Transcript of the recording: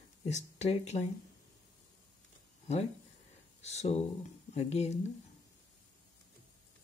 A straight line, right? So again.